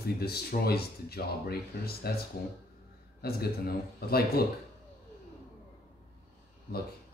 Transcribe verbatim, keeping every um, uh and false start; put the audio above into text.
Destroys the jawbreakers. That's cool. That's good to know. But like, look. Look.